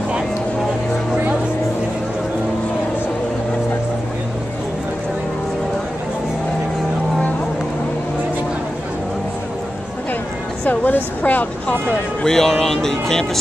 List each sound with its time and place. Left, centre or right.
10.6 s speech: left
12.2 s speech: centre